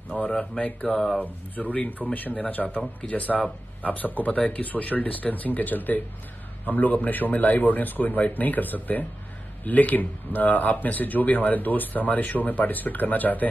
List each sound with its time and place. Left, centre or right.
0.1 s speech: left